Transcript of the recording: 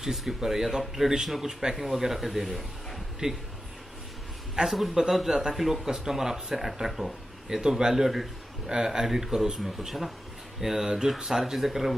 चीज़ के ऊपर है, या तो आप ट्रेडिशनल कुछ पैकिंग वगैरह के दे रहे हो, ठीक। ऐसा कुछ बताओ ताकि लोग कस्टमर आपसे अट्रैक्ट हो। ये तो वैल्यू एडिट करो उसमें कुछ, है ना, जो सारी चीज़ें कर रहे हो।